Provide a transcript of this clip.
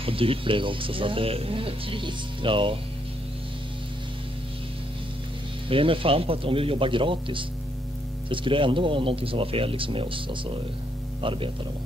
Och dyrt blev det också. Så att det, Det var trist. Ja. Jag ger mig fan på att om vi jobbar gratis så skulle det ändå vara någonting som var fel liksom med oss, alltså arbetare.